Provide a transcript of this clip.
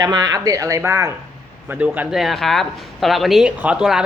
จะมาอัปเดตอะไรบ้าง มาดูกันด้วยนะครับสำหรับวันนี้ขอตัวลาไป